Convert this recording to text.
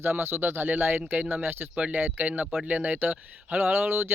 जमासुद्धा झालेला आहे. काहींना मॅसेज पडले आहेत, काहींना पडले नाही. तर हळूहळू.